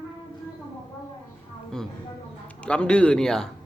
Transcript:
ความดื้อเนี่ย